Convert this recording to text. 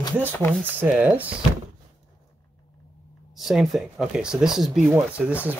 This one says same thing. Okay, so this is B1. So this is